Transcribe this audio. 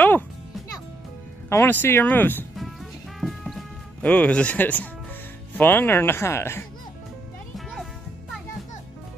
Oh! No. I want to see your moves. Oh, is it fun or not? Ready? Yes. Look.